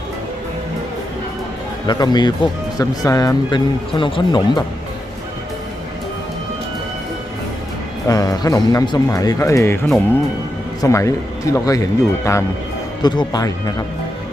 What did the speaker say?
แล้วก็มีพวกแซมแซมเป็นขนมแบบ ขนมนำสมัยขนมสมัยที่เราเคยเห็นอยู่ตามทั่วๆไปนะครับ